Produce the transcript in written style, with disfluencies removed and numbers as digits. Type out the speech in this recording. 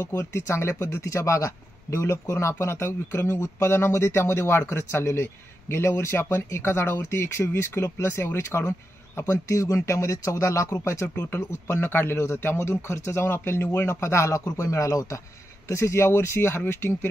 वरती चांगल्या पद्धतीच्या बागा डेव्हलप करून आपण आता विक्रमी उत्पादनामध्ये त्यामध्ये वाढ करत चाललेलो आहे. गेल्या वर्षी आपण एका झाडावरती 120 kilo plus average काढून आपण 30 गुंठ्यामध्ये 14 लाख रुपयाचं टोटल उत्पन्न काढलेलं होतं. त्यामधून खर्च जाऊन आपल्याला निव्वळ नफा 10 लाख रुपये मिळाला होता. तसेच यावर्षी हार्वेस्टिंग.